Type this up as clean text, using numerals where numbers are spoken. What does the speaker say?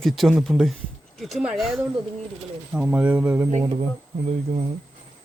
കിച്ചു വന്നിട്ടുണ്ട്. കിച്ചു മഴയായതുകൊണ്ട് ഒതുങ്ങിയിരിക്കണേ. ആ, മഴ എവിടെയും പോകേണ്ടത് കൊണ്ടിരിക്കുന്നതാണ്.